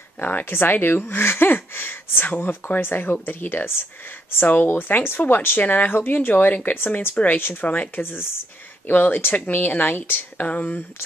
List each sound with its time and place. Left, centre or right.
0.2 s speech: left
7.6 s speech: left
8.0 s speech: left
10.4 s speech: left